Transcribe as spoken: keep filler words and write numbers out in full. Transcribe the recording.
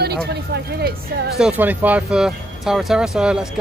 Only twenty-five minutes, so... Still twenty-five for Tower of Terror, so let's go.